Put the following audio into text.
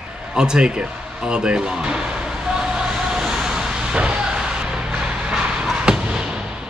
I'll take it all day long.